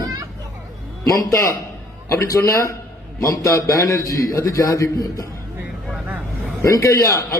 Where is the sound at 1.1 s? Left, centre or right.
Left.